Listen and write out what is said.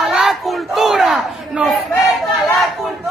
La cultura. No. Respeto a la cultura.